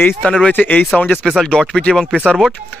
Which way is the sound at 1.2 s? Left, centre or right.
Centre.